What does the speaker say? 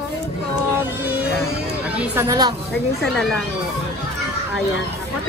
Ang pogi. Nag-iisa na lang. Nag-isa na lang, oo. Ayan. Ako,